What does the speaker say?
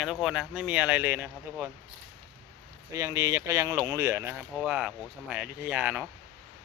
ทุกคนนะไม่มีอะไรเลยนะครับ ทุกคน ก็ยังดีก็ยังหลงเหลือนะครับ เพราะว่าโหสมัยอยุธยาเนาะ